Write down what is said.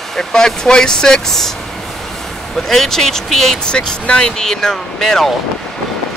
And 526 with HHP 8690 in the middle.